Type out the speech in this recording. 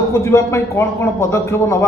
ଆଗକୁ ଯିବା ପାଇଁ କ'ଣ କ'ଣ ପଦକ୍ଷେପ ନେବା।